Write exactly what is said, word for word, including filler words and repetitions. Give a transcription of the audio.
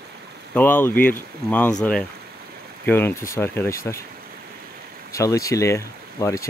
Doğal bir manzara görüntüsü arkadaşlar. Çalı çile var içerisinde.